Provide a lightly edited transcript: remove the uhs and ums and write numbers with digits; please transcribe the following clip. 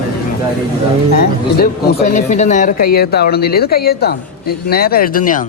ഇത് മുസന്നിഫിന്റെ നേരെ കയ്യെഴുത്താവണമെന്നില്ല, ഇത് കയ്യെഴുത്താണ്, നേരെ എഴുതുന്നതാണ്.